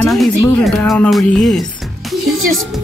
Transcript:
I know he's moving, but I don't know where he is. He's just.